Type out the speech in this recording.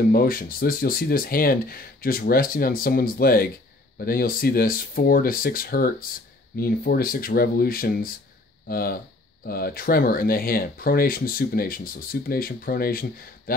Motion. So this, you'll see this hand just resting on someone's leg, but then you'll see this 4 to 6 hertz, meaning 4 to 6 revolutions, tremor in the hand. Pronation, supination. So supination, pronation.